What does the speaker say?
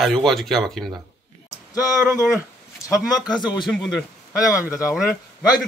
요거 아주 기가 막힙니다. 자, 여러분들 오늘 잡마카세 오신 분들 환영합니다. 자, 오늘 많이들.